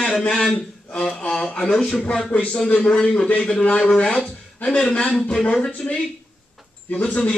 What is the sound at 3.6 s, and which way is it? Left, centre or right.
Speech, left.